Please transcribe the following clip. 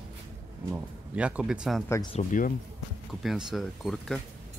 No, jak obiecałem, tak zrobiłem. Kupiłem sobie kurtkę.